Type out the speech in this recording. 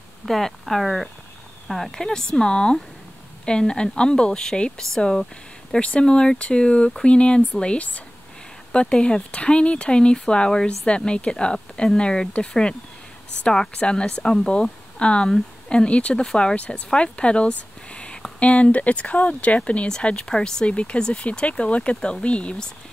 that are kind of small in an umbel shape, so they're similar to Queen Anne's lace, but they have tiny, tiny flowers that make it up, and there are different stalks on this umbel, and each of the flowers has 5 petals. And it's called Japanese hedge parsley because if you take a look at the leaves,